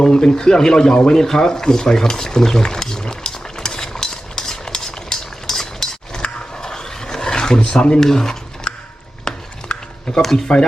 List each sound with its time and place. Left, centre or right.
0.0 s a man's voice: centre
1.1 s a sound: centre
6.2 s roar: centre
7.6 s speech: left
8.0 s a man's voice: centre
8.7 s a sound: left
10.2 s speech: centre